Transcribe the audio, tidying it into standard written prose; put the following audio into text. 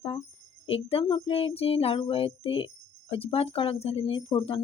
एकदम आपले जे लाडू आहेत ते अजिबात कडक झाले नाही फोडताना.